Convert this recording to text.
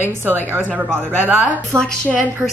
So like I was never bothered by that. Reflection,